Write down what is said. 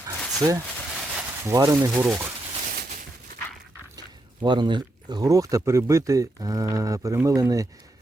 Це варений горох. Варений горох та перебитий, перемелений.